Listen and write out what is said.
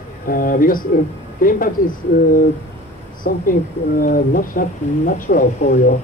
Because gamepad is something not natural for your.